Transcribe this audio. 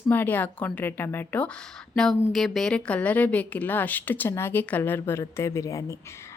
ಮಾಡಿ ಹಾಕ್ಕೊಂಡ್ರೆ ಟೊಮೆಟೊ ನಮಗೆ ಬೇರೆ ಕಲರೇ ಬೇಕಿಲ್ಲ, ಅಷ್ಟು ಚೆನ್ನಾಗಿ ಕಲರ್ ಬರುತ್ತೆ ಬಿರಿಯಾನಿ.